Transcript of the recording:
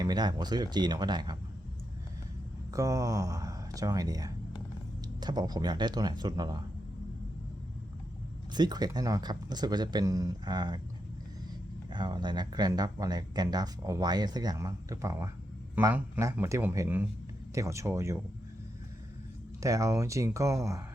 ไม่ได้ ผมก็ซื้อจากจีนเอาก็ได้ครับ ก็ จะว่าไงดีอะ ถ้าบอกผมอยากได้ตัวไหนสุดเหรอ Secret แน่นอนครับ รู้สึกว่าจะเป็น เอาอะไรนะแกรนดัฟอะไรแกนดัฟเอาไว้สักอย่างมั้งหรือเปล่าวะ มั้งนะ เหมือนที่ผมเห็นที่เขาโชว์อยู่ แต่เอาจริงๆก็